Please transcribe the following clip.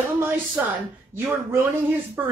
Tell my son you are ruining his birthday.